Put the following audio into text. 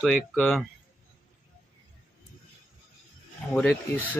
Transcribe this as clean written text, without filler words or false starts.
तो एक और एक इस।